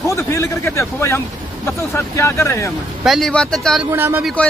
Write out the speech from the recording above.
खुद फील करके देखो भाई, हम बच्चों के साथ क्या कर रहे हैं हम। पहली बात तो 4 गुना में भी कोई।